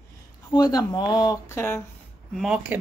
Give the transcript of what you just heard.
Rua da Mooca, Mooca é